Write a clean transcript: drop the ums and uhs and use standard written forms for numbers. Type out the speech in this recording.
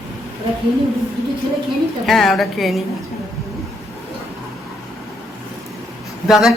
ওরা খেয়ে নি, দুটো ছেলে খেয়ে নি। হ্যাঁ, ওরা খেয়ে নি। দাদা।